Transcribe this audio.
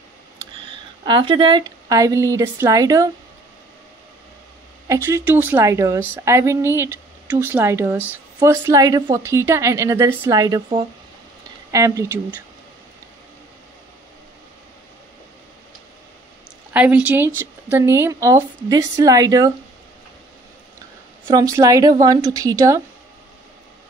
After that, I will need a slider. Actually two sliders. I will need two sliders. First slider for theta and another slider for amplitude. I will change the name of this slider from slider 1 to theta.